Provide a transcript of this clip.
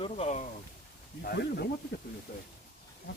도로가 이 거리를 못 맞추겠어요, 요새.